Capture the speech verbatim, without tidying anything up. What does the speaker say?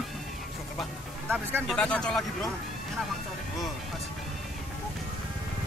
Coba. Kita habiskan. Kita cocok lagi, bro. Enak banget soalnya. Oh. Pas.